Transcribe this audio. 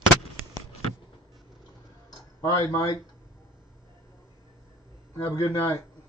All right, Mike. Have a good night.